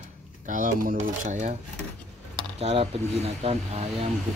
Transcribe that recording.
Kalau menurut saya cara penjinakan ayam.